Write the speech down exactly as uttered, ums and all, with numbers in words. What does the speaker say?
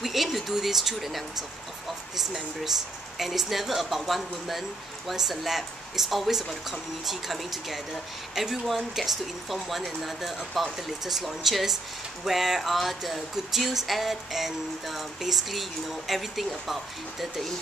We aim to do this through the networks of, of, of these members. And it's never about one woman, one celeb. It's always about the community coming together. Everyone gets to inform one another about the latest launches, where are the good deals at, and uh, basically, you know, everything about the, the